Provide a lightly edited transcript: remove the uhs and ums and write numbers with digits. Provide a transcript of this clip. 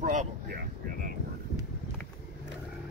Problem. Yeah, that'll work.